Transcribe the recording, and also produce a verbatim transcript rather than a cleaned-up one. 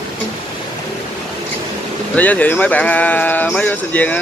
Để giới thiệu với mấy bạn, mấy đứa sinh viên.